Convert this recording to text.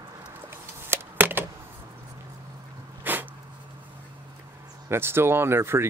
That's still on there pretty